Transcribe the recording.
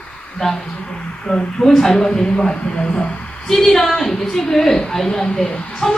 그다음에 조금 그런 좋은 자료가 되는 것 같아요. 그래서 CD랑 이렇게 책을 아이들한테 선물.